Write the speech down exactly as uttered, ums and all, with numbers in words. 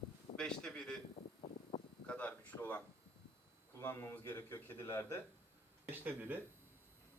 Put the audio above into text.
Beşte biri kadar güçlü olan kullanmamız gerekiyor kedilerde. Beşte biri.